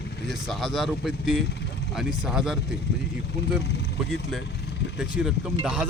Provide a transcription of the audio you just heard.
म्हणजे 6,000 रुपये ते आणि 6,000 ते, म्हणजे एकूण जर बघितलं तर त्याची रक्कम 10,000.